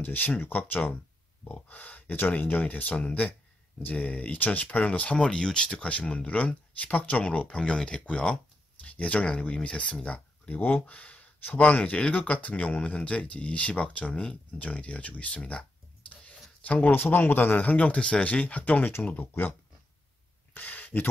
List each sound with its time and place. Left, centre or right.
0.0 s speech: left
5.1 s speech: centre
10.5 s speech: left
20.5 s a sound: left